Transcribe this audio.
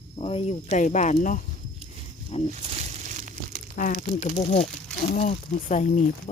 โอ้ยอยู่ไกลบ้านเนาะ อัน ป่าเพิ่นก็บ่หกอ๋อต้องใส่มีด